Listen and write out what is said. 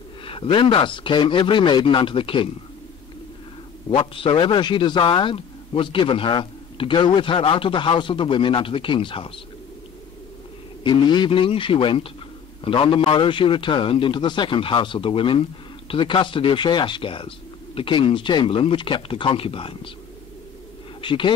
Then thus came every maiden unto the king. Whatsoever she desired was given her to go with her out of the house of the women unto the king's house. In the evening she went, and on the morrow she returned into the second house of the women, to the custody of Shaashgaz, the king's chamberlain, which kept the concubines. She came.